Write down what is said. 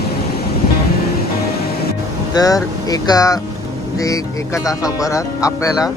तर एका तासाभरात आपल्याला.